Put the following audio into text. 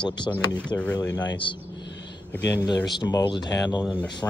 Slips underneath there really nice. Again, there's the molded handle in the front.